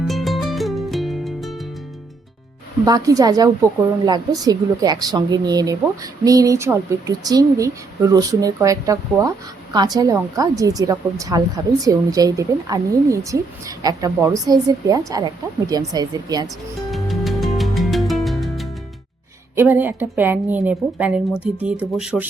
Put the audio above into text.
বাকি যা যা উপকরণ লাগবে সেগুলোকে একসঙ্গে নিয়ে নেব। নিয়ে নিয়েছি অল্প একটু চিংড়ি, রসুনের কয়েকটা কোয়া, কাঁচা লঙ্কা, যে যেরকম ঝাল খাবেন সে অনুযায়ী দেবেন। আর নিয়ে নিয়েছি একটা বড় সাইজের পেঁয়াজ আর একটা মিডিয়াম সাইজের পেঁয়াজ। এবারে একটা প্যান নিয়ে নেব। প্যানের মধ্যে দিয়ে দেবো সর্ষে।